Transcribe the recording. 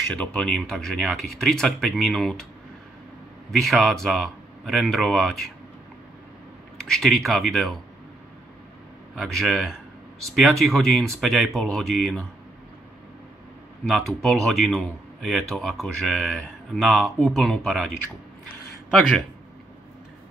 Ešte doplním, takže nejakých 35 minút vychádza rendrovať 4K video. Takže z 5 hodín, z 5,5 hodín na tú pol hodinu je to akože na úplnú parádičku. Takže